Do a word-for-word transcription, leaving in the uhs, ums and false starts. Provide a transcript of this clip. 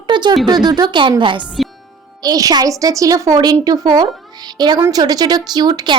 ছোট্ট ছোট্ট দুটো ক্যানভাস। এর সাইজটা ছিল four into four. এরকম ছোট ছোট কিউট।